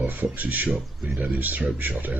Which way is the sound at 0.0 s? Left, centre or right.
Right.